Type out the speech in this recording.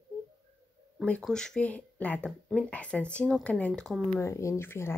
ما يكونش فيه العظم من أحسن، sinon كان عندكم يعني فيه.